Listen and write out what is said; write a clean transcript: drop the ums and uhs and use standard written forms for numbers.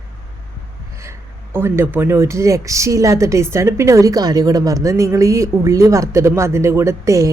എന്റെ പൊന്നെ, ഒരു രക്ഷയില്ലാത്ത ടേസ്റ്റാണ്. പിന്നെ ഒരു കാര്യം കൂടെ മറന്നു, നിങ്ങൾ ഈ ഉള്ളി വറുത്തിടുമ്പോൾ അതിന്റെ കൂടെ തേങ്ങ.